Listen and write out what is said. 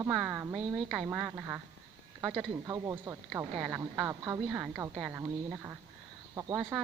มาไม่ไกลมากนะคะ ก็จะถึงพระอุโบสถเก่าแก่หลังพระวิหารเก่าแก่หลังนี้นะคะ บอกว่าสร้าง